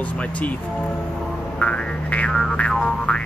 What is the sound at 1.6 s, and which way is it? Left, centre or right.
Music, centre.